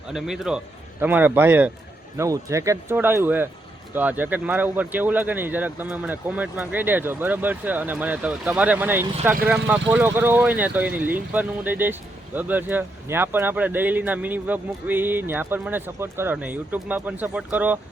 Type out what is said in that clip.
અને મિત્રો, તમારા ભાઈએ નવું જેકેટ છોડાયું હે, તો આ જેકેટ મારા ઉપર કેવું લાગે ને એ જરાક તમે મને કોમેન્ટમાં કહી દેજો, બરાબર છે? અને મને તમારે મને ઇન્સ્ટાગ્રામમાં ફોલો કરવો હોય ને તો એની લિંક પણ હું દઈ દઈશ, બરાબર છે? ત્યાં પણ આપણે ડેઈલીના મિની બ્લોગ મૂકવી, ત્યાં પણ મને સપોર્ટ કરો અને યુટ્યુબમાં પણ સપોર્ટ કરો.